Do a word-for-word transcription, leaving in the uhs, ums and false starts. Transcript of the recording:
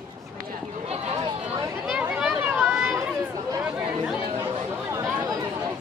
But there's another one!